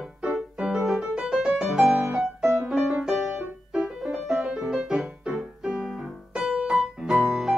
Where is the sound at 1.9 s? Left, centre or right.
Right.